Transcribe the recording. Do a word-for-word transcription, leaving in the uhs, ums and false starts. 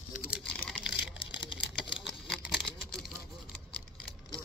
They go flying by.